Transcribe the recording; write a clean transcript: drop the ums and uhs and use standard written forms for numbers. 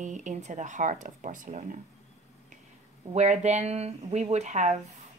Into the heart of Barcelona, where then we would have